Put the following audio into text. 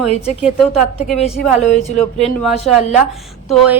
হয়েছে, খেতেও তার থেকে বেশি ভালো হয়েছিল ফ্রেন্ড, মাশাআল্লাহ। তো।